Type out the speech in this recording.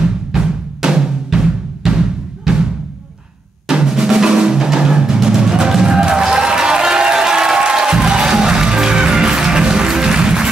(no speech)